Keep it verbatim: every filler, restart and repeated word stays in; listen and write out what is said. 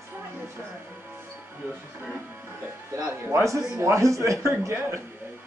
Yoshi's very confused. Okay, get outta here. Why is it, why is it there again?